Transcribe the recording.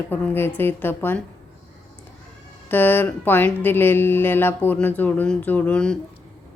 करून घ्यायचं इथं पण. तर पॉईंट दिलेल्याला पूर्ण जोडून जोडून.